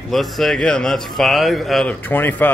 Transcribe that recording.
Let's say again, that's 5 out of 25.